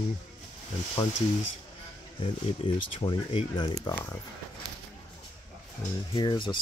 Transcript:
And punties, and it is $28.95. And here's a